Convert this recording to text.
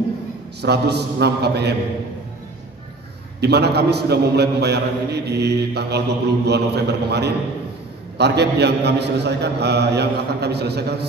106 KPM, di mana kami sudah memulai pembayaran ini di tanggal 22 November kemarin. Target yang kami selesaikan, yang akan kami selesaikan.